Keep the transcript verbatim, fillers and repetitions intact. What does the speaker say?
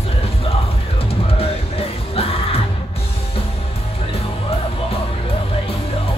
This is how you pay me back. Do you ever really know?